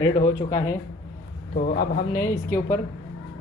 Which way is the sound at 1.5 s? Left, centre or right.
Left.